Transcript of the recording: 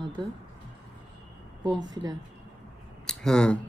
Adı? Bonfile. Ha.